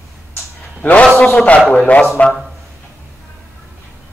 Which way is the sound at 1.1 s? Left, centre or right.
Left.